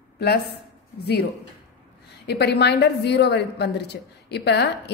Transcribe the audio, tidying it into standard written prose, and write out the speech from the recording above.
Plus 0. இப்போ reminder 0 வந்துருச்சு. இப்போ.